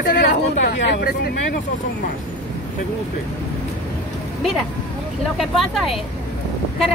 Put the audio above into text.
De la Junta, ¿Son menos o son más, según usted? Mira, lo que pasa es que